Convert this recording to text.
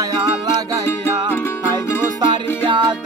মায়া লাগাইয়া, হাই গো সারিয়া।